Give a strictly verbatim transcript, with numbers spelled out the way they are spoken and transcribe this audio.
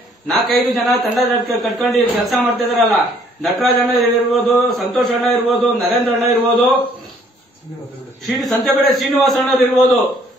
ನಾಲ್ಕೈದು ಜನ ತಂಡ ಕಟ್ಕೊಂಡು ಕೆಲಸ ಮಾಡ್ತಾ ಇದಾರಲ್ಲ, ನಟರಾಜ್ ಅಣ್ಣ ಇರ್ಬೋದು, ಸಂತೋಷ್ ಅಣ್ಣ ಇರ್ಬೋದು, ನರೇಂದ್ರ ಅಣ್ಣ ಇರ್ಬೋದು, ಶ್ರೀ ಸಂತೆಪೇಟೆ ಶ್ರೀನಿವಾಸ ಅಣ್ಣ ಇರ್ಬೋದು.